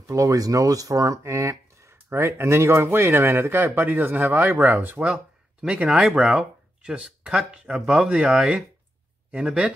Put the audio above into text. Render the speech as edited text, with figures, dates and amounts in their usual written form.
Blow his nose for him, right? And then you're going, wait a minute, the guy, Buddy doesn't have eyebrows. Well, to make an eyebrow, just cut above the eye in a bit.